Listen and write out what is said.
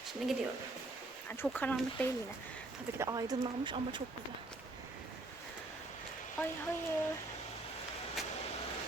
Şimdi gidiyorum. Yani çok karanlık değil yine. Tabii ki de aydınlanmış ama çok güzel. Ay hayır.